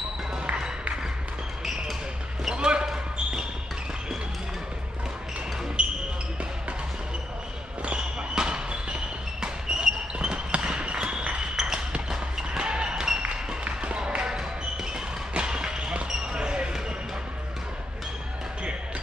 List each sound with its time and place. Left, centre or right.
2.5 s basketball bounce: right
5.8 s basketball bounce: right
7.8 s basketball bounce: right
9.4 s a sound: right
10.1 s basketball bounce: right
11.5 s music: centre
12.9 s music: centre
13.9 s a sound: right
15.3 s a sound: right
16.3 s basketball bounce: right